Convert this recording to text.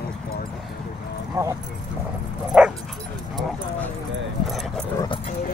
Bark at the other dogs.